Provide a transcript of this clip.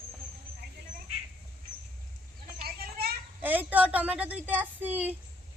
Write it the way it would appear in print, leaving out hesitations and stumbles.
এই তো টমেটো তুইতে আসছি।